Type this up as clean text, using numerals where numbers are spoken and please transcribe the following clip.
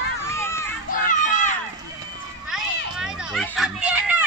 Vawisun.